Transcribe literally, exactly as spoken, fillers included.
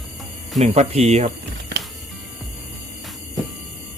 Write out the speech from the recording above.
หนึ่งพัดพีครับ